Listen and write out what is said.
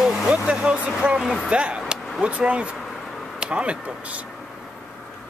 What the hell's the problem with that? What's wrong with comic books?